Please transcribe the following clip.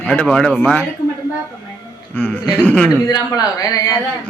அடுப்பா அடுப்பம்மா. எடுக்க மட்டும் பார்ப்போமே. ம். இதெல்லாம் பழம்.